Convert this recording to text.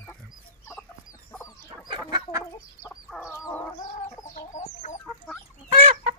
ครับ